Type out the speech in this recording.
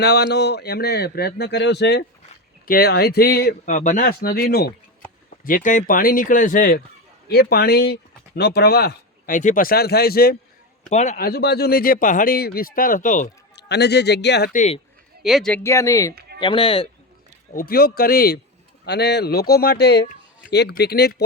બનાવવાનો એમણે પ્રયત્ન કર્યો છે કે અહીંથી બનાસ નદીનું જે કંઈ પાણી નીકળે છે એ પાણીનો પ્રવાહ અહીંથી પસાર થાય છે, પણ આજુબાજુની જે પહાડી વિસ્તાર હતો અને જે જગ્યા હતી એ જગ્યાની એમણે ઉપયોગ કરી અને લોકો માટે એક પિકનિક.